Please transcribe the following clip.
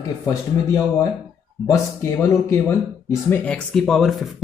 के फर्स्ट में दिया हुआ है, बस केवल और केवल इसमें x की पावर 50।